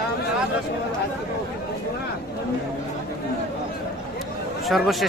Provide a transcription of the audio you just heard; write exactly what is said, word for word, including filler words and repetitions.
সর্বশেষ।